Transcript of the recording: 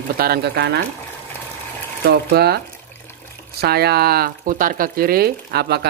Putaran ke kanan. Coba saya putar ke kiri, apakah